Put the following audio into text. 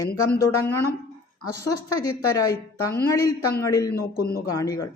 രംഗം തുടങ്ങണം. അസ്വസ്ഥചിത്തരായി തങ്ങളിൽ തങ്ങളിൽ നോക്കുന്നു കാണികൾ.